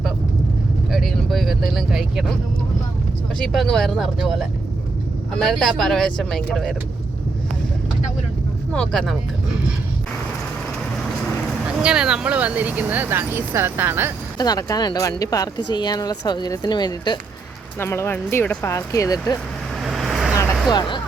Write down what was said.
ഇപ്പം എവിടെയെങ്കിലും പോയി എന്തെങ്കിലും കഴിക്കണം. പക്ഷെ ഇപ്പം അങ്ങ് വയറ് നിറഞ്ഞ പോലെ. അന്നേരത്തെ ആ പരവേശം ഭയങ്കരമായിരുന്നു. നോക്കാം നമുക്ക്. അങ്ങനെ നമ്മൾ വന്നിരിക്കുന്നത് ദാ ഈ സ്ഥലത്താണ്. നടക്കാനുണ്ട്. വണ്ടി പാർക്ക് ചെയ്യാനുള്ള സൗകര്യത്തിന് വേണ്ടിയിട്ട് നമ്മൾ വണ്ടി ഇവിടെ പാർക്ക് ചെയ്തിട്ട് നടക്കുവാണ്.